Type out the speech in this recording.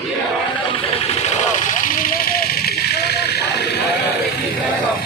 தமிழக.